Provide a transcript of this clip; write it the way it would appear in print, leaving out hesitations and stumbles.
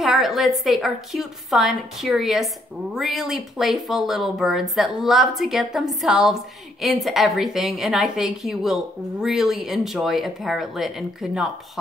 Parrotlets, they are cute, fun, curious, really playful little birds that love to get themselves into everything, and I think you will really enjoy a parrotlet and could not